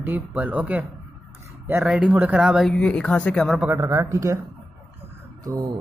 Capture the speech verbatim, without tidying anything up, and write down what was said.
Multiple. Okay यार writing थोड़ी ख़राब आई क्योंकि एक हाथ से कैमरा पकड़ रखा है, ठीक है। तो।